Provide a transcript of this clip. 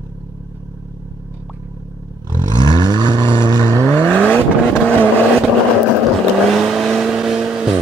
(no speech)